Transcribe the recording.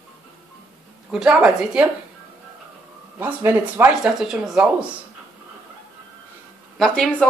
Gute Arbeit, seht ihr? Was? Welle 2? Ich dachte schon, es ist aus. Nachdem es